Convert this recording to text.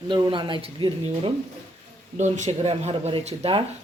दळून आणायची गिरणीवरून. 200 ग्रॅम हरभऱ्याची डाळ.